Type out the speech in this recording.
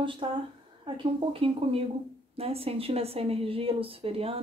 Estar aqui um pouquinho comigo, né? Sentindo essa energia luciferiana.